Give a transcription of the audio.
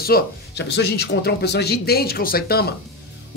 Já pensou a gente encontrar um personagem idêntico ao Saitama?